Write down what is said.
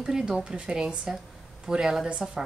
Sempre dou preferência por ela dessa forma.